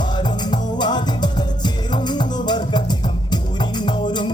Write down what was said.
വരുന്നു വാദിബദൽ ചേരുന്നുവർക്കധികം ഊരിന്നോരും.